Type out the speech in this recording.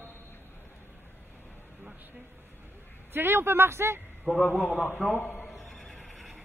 Marcher. Thierry, on peut marcher? Qu'on va voir en marchant.